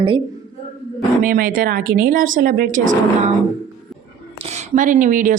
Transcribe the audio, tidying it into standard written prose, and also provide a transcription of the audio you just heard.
మేమైతే రాఖీని ఇలా సెలబ్రేట్ చేసుకున్నాం. మరిన్ని వీడియోస్.